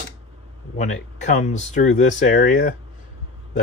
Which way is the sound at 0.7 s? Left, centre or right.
Centre.